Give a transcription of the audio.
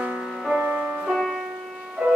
(no speech)